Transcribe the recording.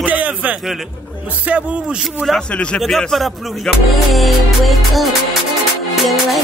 Ya 20. Musebu buzibula. Ça, c'est le GPS. Parapluie. Hey, wake up. Your life.